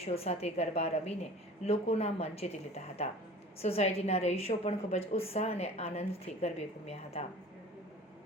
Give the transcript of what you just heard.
સાથે ગરબા રમીને લોકોના મન જીતી લીધા હતા. સોસાયટીના રહીશો પણ ખૂબ જ ઉત્સાહ અને આનંદથી ગરબે ઘૂમ્યા હતા.